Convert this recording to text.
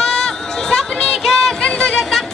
سڀني کي سنڌ جي.